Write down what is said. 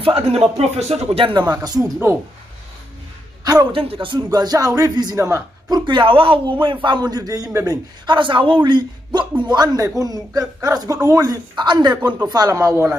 Fa adande ma professeur ko janna ma ka suudu ɗo. Hara o jante ka suudu ga, ja o révisina ma. Pour que ya waawu au moins faamondirde e yimɓe ɓen. Hara sa wowli goɗɗum o anday kon, hara si goɗɗo wowli a anday kon to faala ma wolan.